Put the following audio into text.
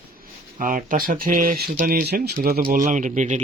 আর তার সাথে সুতা নিয়েছেন, সুতা তো বললাম এটা ব্রেডেড।